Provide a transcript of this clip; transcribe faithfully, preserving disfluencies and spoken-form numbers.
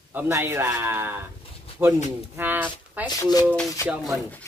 Hôm nay là Huỳnh Kha phát lương cho mình.